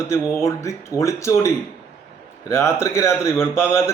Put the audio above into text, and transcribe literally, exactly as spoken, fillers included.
ഓടി ഒളിച്ചോടി. രാത്രിക്ക് രാത്രി വെളുപ്പാങ്കാലത്ത്.